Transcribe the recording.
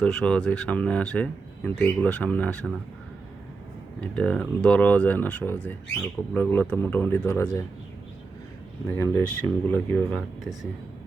সহজে সামনে আসে, কিন্তু এগুলো সামনে আসে না, এটা ধরাও যায় না সহজে। আর কোবরাগুলো তো মোটামুটি ধরা যায়। দেখেন রেশমগুলো কীভাবে হাঁটতেছে।